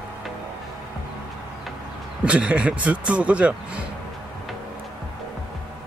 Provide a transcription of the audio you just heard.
ずっとそこじゃん。